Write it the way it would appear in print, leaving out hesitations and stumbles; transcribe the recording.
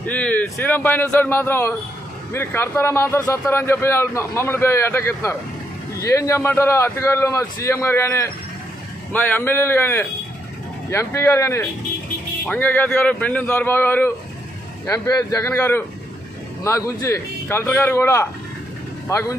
ఈ శ్రీరామ్ ఫైనాన్స్ వాడు మాత్రం మీరు కడతారా మాత్రం సత్తారా అని చెప్పి వాళ్ళు మమ్మల్ని అటాక్. ఏం చేయమంటారో అధికారులు, మా సీఎం గారు కానీ, మా ఎమ్మెల్యేలు కానీ, ఎంపీ గారు కానీ, వంగగీత గారు, పెండెం దొరబాబు గారు, ఎంపీ జగన్ గారు మా గురించి, కలెక్టర్ గారు కూడా మా గురించి.